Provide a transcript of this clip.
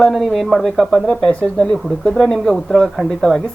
ನೀವೇನು ಮಾಡಬೇಕಪ್ಪ ಅಂದರೆ ಪ್ಯಾಸೇಜ್ನಲ್ಲಿ ಹುಡುಕಿದ್ರೆ ನಿಮಗೆ ಉತ್ತರಗಳು ಖಂಡಿತವಾಗಿ.